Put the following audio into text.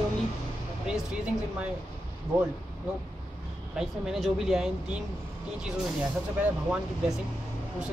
Only praise three things in my world. No, life में मैंने जो भी लिया है, इन तीन चीज़ों से लिया है। सबसे पहले भगवान की ब्लेसिंग, दूसरे।